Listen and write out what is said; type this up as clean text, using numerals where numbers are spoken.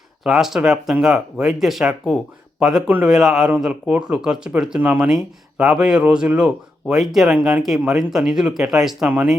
రాష్ట్ర వ్యాప్తంగా వైద్య శాఖకు 11,600 కోట్లు ఖర్చు పెడుతున్నామని, రాబోయే రోజుల్లో వైద్య రంగానికి మరింత నిధులు కేటాయిస్తామని.